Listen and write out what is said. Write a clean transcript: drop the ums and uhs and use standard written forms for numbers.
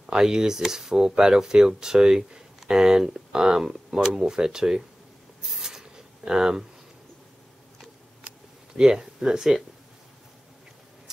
I use this for Battlefield 2 and Modern Warfare 2. Yeah, and that's it.